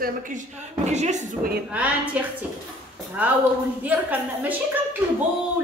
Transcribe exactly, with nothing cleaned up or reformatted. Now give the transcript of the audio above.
ما كيجي ما كيجيش زوين. ها انت أختي، ها هو ولدي راه كان ماشي كنطلبوا.